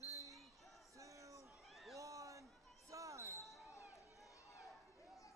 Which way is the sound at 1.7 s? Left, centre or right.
Centre.